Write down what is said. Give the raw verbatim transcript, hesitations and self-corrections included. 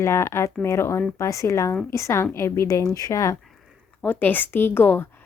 At meron pa silang isang ebidensya o testigo.